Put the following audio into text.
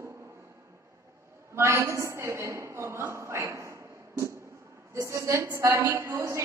-7, 5. This is in semi-closed.